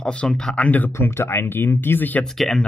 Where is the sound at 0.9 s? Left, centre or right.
Left.